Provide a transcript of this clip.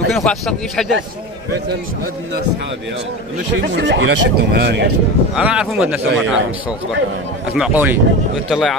كاين اخو عبد الصادق شحال داز؟ هاد الناس صحابي ماشي مشكل، شدهم هاني. أنا نعرفهم هاد الناس، هما كنعرفهم الصوت تبارك الله، ناس معقولين. قلت الله.